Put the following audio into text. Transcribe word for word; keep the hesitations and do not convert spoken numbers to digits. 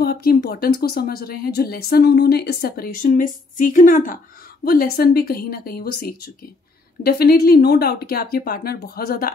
आपकी इंपॉर्टेंस को समझ रहे हैं। जो लेसन उन्होंने इस सेपरेशन में सीखना था वो लेसन भी कहीं ना कहीं वो सीख चुके हैं। Definitely no doubt कि आपके पार्टनर बहुत ज़्यादा।